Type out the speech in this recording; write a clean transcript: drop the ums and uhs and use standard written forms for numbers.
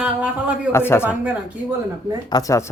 লাফালাফিও করে ভাঙবে না, কি বলেন আপনি? আচ্ছা।